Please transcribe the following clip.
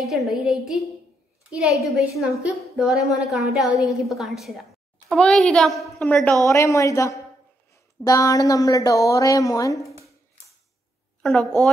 Light ഉണ്ടോ? ഈ light ഉപയോഗിച്ച് നമുക്ക് ഡോറേമോനെ കാണാൻ പറ്റും. അത് നിങ്ങൾക്ക് ഇപ്പോൾ കാണിച്ചു തരാം. അപ്പോൾ ഇതാ നമ്മുടെ ഡോറേമോൻ, ഇതാണ് നമ്മുടെ ഡോറേമോൻ കണ്ടോ?